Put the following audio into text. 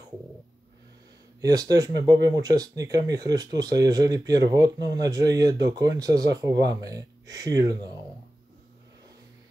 Jesteśmy bowiem uczestnikami Chrystusa, jeżeli pierwotną nadzieję do końca zachowamy, silną.